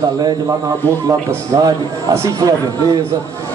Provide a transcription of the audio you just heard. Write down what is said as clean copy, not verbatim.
Da LED, lá do outro lado da cidade, assim foi a Veneza.